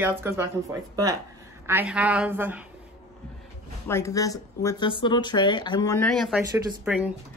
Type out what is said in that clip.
Else goes back and forth, but I have like this with this little tray. I'm wondering if I should just bring